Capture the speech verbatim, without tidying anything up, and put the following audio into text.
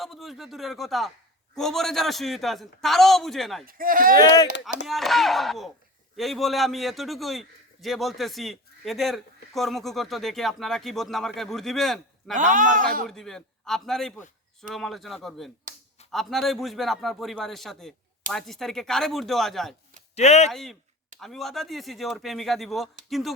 বুঝবে দূরের কথা, কবরে যারা শুয়ে আছেন তারাও বুঝে নাই। আমি আর কি বলবো, এই বলে আমি এতটুকুই যে বলতেছি, এদের কর্মকুকর্ত দেখে আপনারা কি বদনা মার্কায় ভোট দিবেন না ডাম মার্কায় ভোট দিবেন, আপনারাই প- সমালোচনা করবেন, আপনারাই বুঝবেন আপনার পরিবারের সাথে পঁয়ত্রিশ তারিখে কারে ভোট দেওয়া যায়। ঠিক। আমি ওয়াদা দিয়েছি যে ওর প্রেমিকা দিব, কিন্তু।